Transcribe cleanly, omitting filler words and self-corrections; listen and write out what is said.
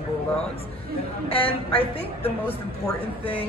Bulldogs. And I think the most important thing